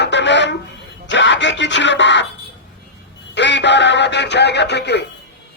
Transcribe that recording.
নেন যে আগে কি ছিল বাদ, এইবার আমাদের জায়গা থেকে।